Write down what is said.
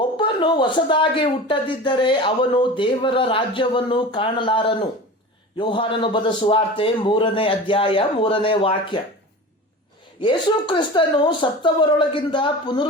ಒಬ್ಬನು ಹೊಸದಾಗಿ ಹುಟ್ಟದಿದ್ದರೆ ಅವನು ದೇವರ ರಾಜ್ಯವನ್ನು ಕಾಣಲಾರನು. ಯೋಹಾನನು ಬರೆದ ಸುವಾರ್ತೆ 3ನೇ ಅಧ್ಯಾಯ 3ನೇ ವಾಕ್ಯ. ಯೇಸು ಕ್ರಿಸ್ತನು ಸತ್ತವರೊಳಗಿಂದ.